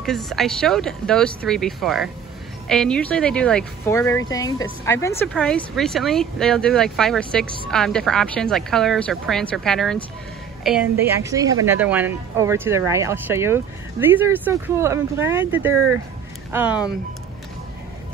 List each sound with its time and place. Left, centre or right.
0.0 s a woman's voice: centre